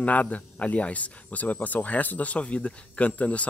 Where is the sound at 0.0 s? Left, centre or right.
Left.